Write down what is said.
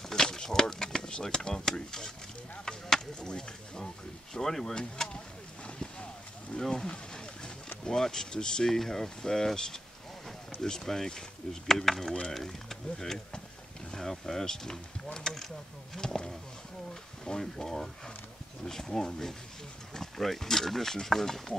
This is hardened. It's like concrete, a weak concrete. So anyway, we'll watch to see how fast this bank is giving away, okay, and how fast the point bar is forming right here. This is where the point.